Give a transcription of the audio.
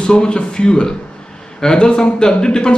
So much of fuel. That depends.